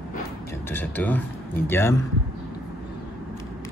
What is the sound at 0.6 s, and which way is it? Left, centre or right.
Speech, centre.